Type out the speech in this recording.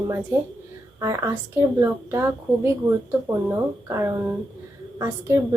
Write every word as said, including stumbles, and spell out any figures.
মাঝে। আর আজকের ব্লগটা খুবই গুরুত্বপূর্ণ, কারণ আজকের।